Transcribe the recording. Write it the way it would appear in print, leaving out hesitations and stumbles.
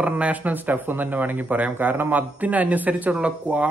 International stuff എന്ന് തന്നെ വേണമെങ്കിൽ പറയാം. കാരണം അതിനനുസരിച്ചുള്ള